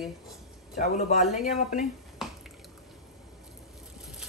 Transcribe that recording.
चावल उबाल लेंगे हम अपने।